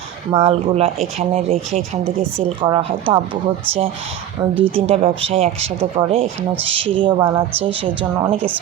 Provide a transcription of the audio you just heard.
মালগুলা এখানে রেখে এখান থেকে সেল করা হয়। তো আব্বু হচ্ছে 2-3টা ব্যবসায়ী একসাথে করে। এখানে হচ্ছে সিঁড়িও বানাচ্ছে, সেজন্য অনেক।